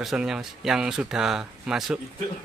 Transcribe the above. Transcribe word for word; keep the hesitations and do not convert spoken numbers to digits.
Personnya, Mas, yang sudah masuk.